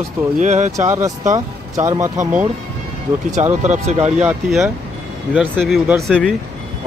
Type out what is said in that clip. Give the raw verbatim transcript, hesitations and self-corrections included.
दोस्तों ये है चार रास्ता, चार माथा मोड़, जो कि चारों तरफ से गाड़ियाँ आती है, इधर से भी उधर से भी।